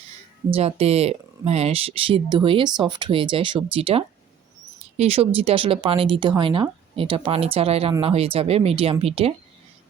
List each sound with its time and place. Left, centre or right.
0.5 s speech: right